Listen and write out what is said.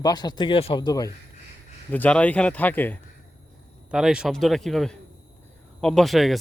বাসার থেকে শব্দ পাই, কিন্তু যারা এখানে থাকে তারা এই শব্দটা কীভাবে অভ্যাস হয়ে গেছে।